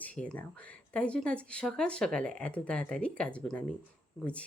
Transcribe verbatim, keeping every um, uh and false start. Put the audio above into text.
গুছিয়ে নাও। তাই জন্য আজকে সকাল সকালে এত তাড়াতাড়ি কাজগুলো আমি গুছিয়ে।